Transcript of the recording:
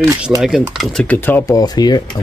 Slacking, we'll take the top off here.